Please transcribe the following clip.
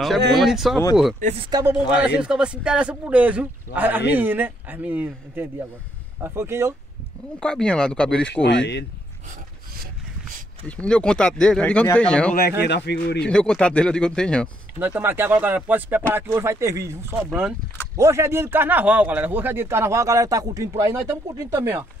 Isso é bonito só, porra. Esses cabos bom assim, os cabos se interessam por eles, viu? As meninas, né? As meninas, entendi agora. Mas foi quem eu? Um cabinha lá do cabelo escorrido. Me deu o contato dele, eu digo não tem não. Molequinho da figurinha. Me deu o contato dele, eu digo não tem não. Nós estamos aqui agora, galera. Pode se preparar que hoje vai ter vídeo, sobrando. Hoje é dia de carnaval, galera. Hoje é dia de carnaval, a galera tá curtindo por aí. Nós estamos curtindo também, ó.